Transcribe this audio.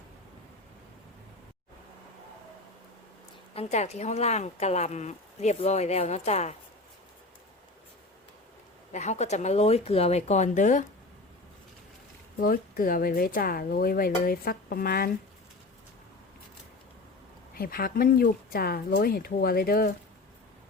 หลังจากที่เราล้างกะหล่ำเรียบร้อยแล้วเนาะจ้า แล้วเราก็จะมาโรยเกลือไว้ก่อนเด้อ โรยเกลือไว้เลยจ้าโรยไว้เลยสักประมาณ ให้ผักมันยุบจ้าโรยให้ทั่วเลยเด้อ